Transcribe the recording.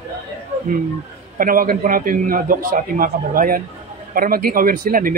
Panawagan po natin, Doc, sa ating mga kababayan para maging aware sila na.